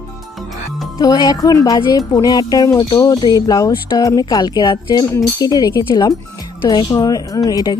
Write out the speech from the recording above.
তো এখন বাজে 7:45টার মতো। তো এই ব্লাউজটা আমি কালকে রাত্রে কেটে রেখেছিলাম। তো এখন এটাকে।